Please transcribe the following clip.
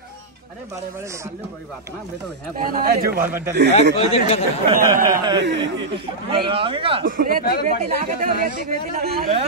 अरे बड़े बड़े निकाल लो, कोई बात ना, मैं तो है जो बहुत बड़ा कोई दिक्कत नहीं। रेती लागत है, रेती रेती लगा।